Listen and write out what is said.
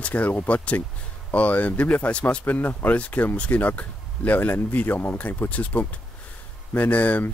Skal have robotting. Og det bliver faktisk meget spændende, og det skal jeg måske nok lave en eller anden video om omkring på et tidspunkt. Men.